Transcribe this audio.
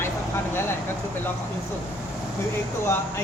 สำคัญอีกแล้วแหละก็คือเป็นล้อของอีซูซุคือไอตัว